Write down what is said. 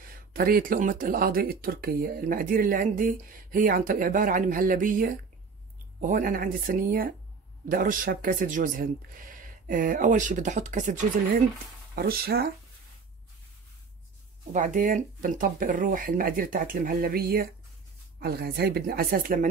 طريقة لقمة القاضي التركية. المقادير اللي عندي هي عبارة عن مهلبية، وهون أنا عندي صينية بدي أرشها بكاسة جوز هند. أول شي بدي أحط كاسة جوز الهند أرشها، وبعدين بنطبق الروح المقادير تاعت المهلبية على الغاز. هي بدنا على أساس لما.